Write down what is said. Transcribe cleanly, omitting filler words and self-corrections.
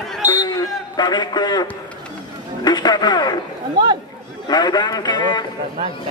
Public को disturb ना हो। मैदान के।